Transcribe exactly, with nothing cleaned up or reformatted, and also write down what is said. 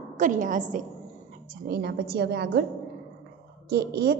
કર્યા હશે. ચાલો, એના પછી હવે આગળ કે એક.